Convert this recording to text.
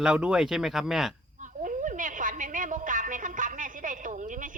เราด้วยใช่ไหมครับแม่ อุ้ยแม่ฝันแม่แม่บ่กลับแม่คันกลับแม่สิได้ตรงอยู่แม่สิ